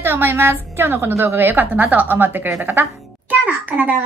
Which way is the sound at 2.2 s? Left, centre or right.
Right.